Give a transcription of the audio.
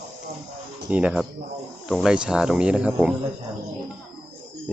นี่นะครับ ตรงไร่ชาตรงนี้นะครับผม